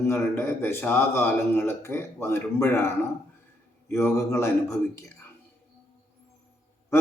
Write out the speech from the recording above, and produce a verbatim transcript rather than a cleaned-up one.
ദശാകാലങ്ങളൊക്കെ വരുമ്പോഴാണ് യോഗങ്ങൾ അനുഭവിക്കുക.